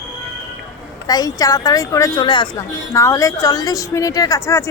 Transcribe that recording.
তাই তাড়াতাড়ি করে চলে আসলাম, না হলে 40 মিনিটের কাছাকাছি।